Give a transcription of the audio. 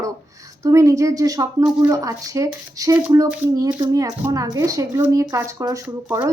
তুমি নিজের যে স্বপ্নগুলো আছে সেগুলো নিয়ে তুমি এখন আগে সেগুলো নিয়ে কাজ করা শুরু করো।